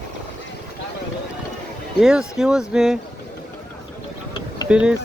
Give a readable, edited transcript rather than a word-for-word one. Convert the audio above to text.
Excuse me, please.